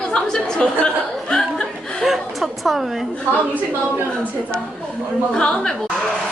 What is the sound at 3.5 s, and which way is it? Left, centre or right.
Speech, right.